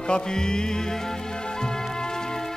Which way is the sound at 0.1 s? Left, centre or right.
Centre.